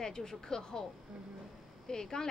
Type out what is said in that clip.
在就是课后。对，刚。